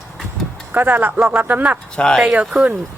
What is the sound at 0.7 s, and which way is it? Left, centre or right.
Speech, right.